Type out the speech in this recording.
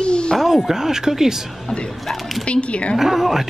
Oh gosh, cookies. I'll do that one. Thank you. Oh, I